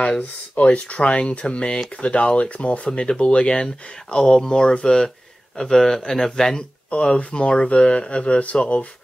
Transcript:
Has or is trying to make the Daleks more formidable again, or more of an event, of more of a sort of.